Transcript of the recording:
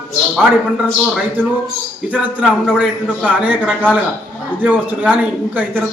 పాడి పంటలతో రైతులు ఇతరత్ర ఉండబడేటువంటి ఒక అనేక రకాలుగా ఉద్యోగస్తులు కానీ ఇంకా ఇతర.